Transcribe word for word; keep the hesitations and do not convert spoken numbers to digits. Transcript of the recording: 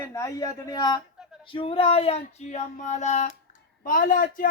नाही आज्ञा शिवरायांची आम्हाला बालाच्या.